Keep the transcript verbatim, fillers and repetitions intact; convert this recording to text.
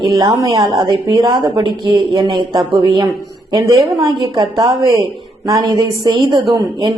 இல்லாமையால் அதை பீறாதபடிக்கு என்னை தப்புவியும். என் தேவனாகிய கர்த்தாவே, நான் இதை செய்ததும் என்.